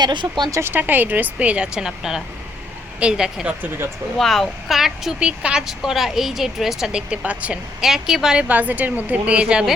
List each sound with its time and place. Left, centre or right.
0.0 s speech: right
0.6 s speech: right; by 3.4 s centre
4.2 s speech: centre
5.2 s speech: centre
7.8 s speech: centre
8.4 s speech: right